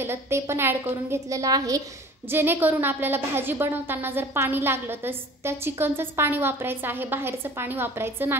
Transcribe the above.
ते पण ॲड करून घेतलेलं आहे, जेणेकरून आपल्याला भाजी बनवताना जर पाणी लागलं तर त्या चिकनचंच पाणी वापरायचं आहे, बाहेरचं पाणी वापरायचं नाही.